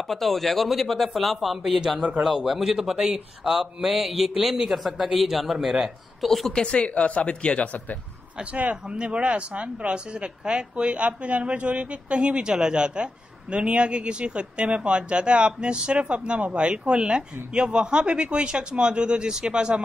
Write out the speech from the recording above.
पता हो जाएगा और मुझे पता है फलां फार्म पे ये जानवर खड़ा हुआ है, मुझे तो पता ही, मैं ये क्लेम नहीं कर सकता कि ये जानवर मेरा है, तो उसको कैसे साबित किया जा सकता है? अच्छा, हमने बड़ा आसान प्रोसेस रखा है। कोई आपका जानवर चोरी होकर कहीं भी चला जाता है, दुनिया के किसी खत्ते में पहुंच जाता है, आपने सिर्फ अपना मोबाइल खोलना है या वहां पे भी कोई शख्स मौजूद हो जिसके पास।